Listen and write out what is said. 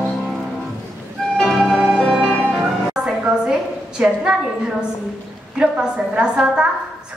Pase kozy, čert na něj hrozí. Kdo pase prasata,